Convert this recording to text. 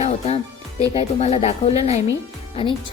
होता, ते काय तुम्हाला दाखवलं नाही मी. आणि.